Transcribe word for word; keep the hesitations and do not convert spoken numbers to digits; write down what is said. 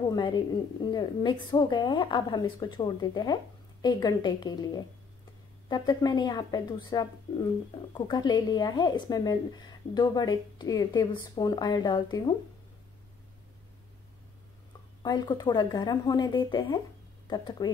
वो Mary mix हो गया है। अब हम इसको छोड़ देते हैं एक घंटे के लिए। तब तक मैंने यहाँ पर दूसरा कुकर ले लिया है। इसमें मैं दो बड़े table spoon oil डालती हूँ। ऑयल को थोड़ा गर्म होने देते हैं, तब तक।